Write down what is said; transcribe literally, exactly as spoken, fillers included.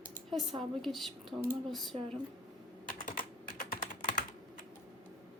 Hesaba giriş butonuna basıyorum.